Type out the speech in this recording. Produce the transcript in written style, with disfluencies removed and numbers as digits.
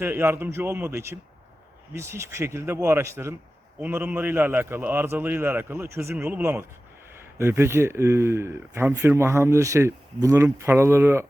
Yardımcı olmadığı için biz hiçbir şekilde bu araçların onarımlarıyla alakalı, arızalarıyla alakalı çözüm yolu bulamadık. Peki hem firma hem de şey bunların paraları.